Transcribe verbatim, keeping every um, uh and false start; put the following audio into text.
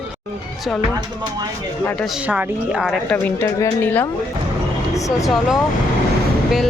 চলো, একটা শাড়ি আর একটা উইন্টার ওয়্যার নিলাম। সো চলো, বেল।